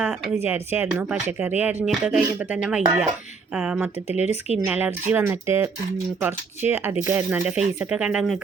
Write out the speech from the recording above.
വിചാരിച്ചായിരുന്നു. പച്ചക്കറി അരിഞ്ഞൊക്കെ കഴിഞ്ഞപ്പോൾ തന്നെ വയ്യ, മൊത്തത്തിലൊരു സ്കിൻ അലർജി വന്നിട്ട് കുറച്ച് അധികമായിരുന്നു. എന്റെ ഫേസൊക്കെ കണ്ടാൽ നിങ്ങൾക്ക്.